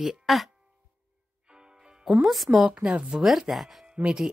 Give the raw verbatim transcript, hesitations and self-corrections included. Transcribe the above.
Die E. Kom ons maak nou woorde met die.